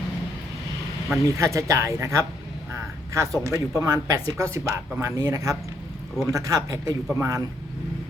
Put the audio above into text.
มันมีค่าใช้จ่ายนะครับ ค่าส่งก็อยู่ประมาณ 80-90 บาทประมาณนี้นะครับ รวมทั้งค่าแพ็คก็อยู่ประมาณ